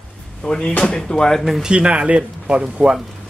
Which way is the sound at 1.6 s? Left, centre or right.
Right.